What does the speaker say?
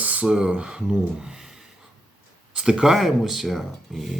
Ну, стикаємося і.